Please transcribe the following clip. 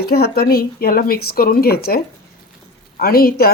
हलक्या हाताने याला मिक्स करून घ्यायचं आहे आणि त्या.